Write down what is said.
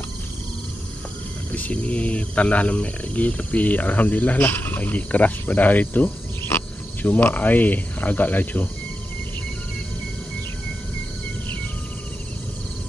Di sini tanah lembek lagi, tapi alhamdulillah lah lagi keras pada hari tu. Cuma air agak laju.